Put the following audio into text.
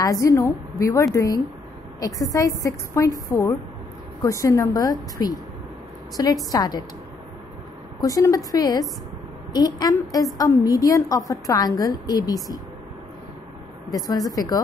As you know, we were doing exercise 6.4, question number 3. So let's start it. Question number 3 is, AM is a median of a triangle ABC. This one is a figure.